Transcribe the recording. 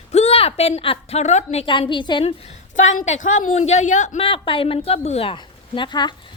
เพื่อเป็นอรรถรสในการ present ฟังแต่ข้อมูลเยอะๆ มากไปมันก็เบื่อนะคะ